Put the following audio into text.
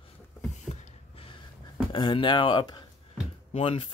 And now up one